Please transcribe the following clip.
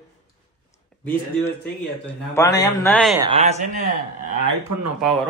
20 દિવસ થઈ ગયા તો. પણ એમ નહીં, આ છે ને આઈફોન નો પાવર.